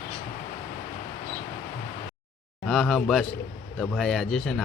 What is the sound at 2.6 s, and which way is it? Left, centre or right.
Speech, centre.